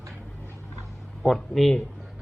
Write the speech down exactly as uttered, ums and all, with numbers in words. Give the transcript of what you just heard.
กดนี่